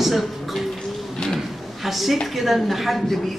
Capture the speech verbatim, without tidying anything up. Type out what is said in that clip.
صدق. حسيت كده ان حد.